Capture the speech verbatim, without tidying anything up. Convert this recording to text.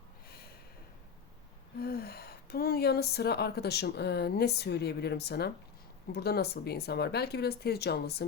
Bunun yanı sıra arkadaşım, ne söyleyebilirim sana? Burada nasıl bir insan var? Belki biraz tez canlısın.